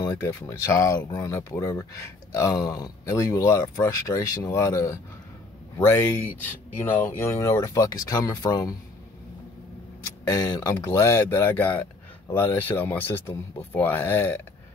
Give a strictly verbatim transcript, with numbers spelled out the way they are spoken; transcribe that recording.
Like that from a child growing up or whatever. Um, it leave you with a lot of frustration, a lot of rage. You know, you don't even know where the fuck it's coming from. And I'm glad that I got a lot of that shit on my system before I had.